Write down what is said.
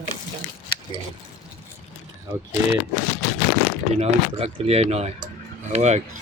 โอเค พี่น้องทุลักทุเลหน่อยเพราะว่า